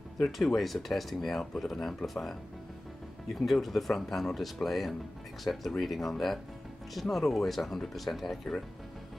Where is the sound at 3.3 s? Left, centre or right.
Centre.